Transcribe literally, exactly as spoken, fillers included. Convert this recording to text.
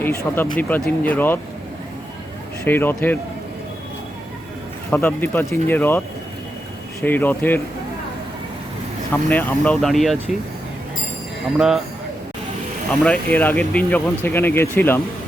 এই শতাব্দী প্রাচীন যে রথ, সেই রথের শতাব্দী প্রাচীন যে রথ, সেই রথের সামনে আমরাও দাঁড়িয়ে আছি। আমরা আমরা এর আগের দিন যখন সেখানে গেছিলাম।